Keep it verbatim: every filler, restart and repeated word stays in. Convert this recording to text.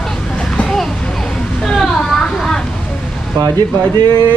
Pak Haji, Pak Haji.